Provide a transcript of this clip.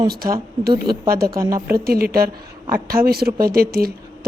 संस्था दूध उत्पादकांना प्रति लिटर 28 रुपये देतील.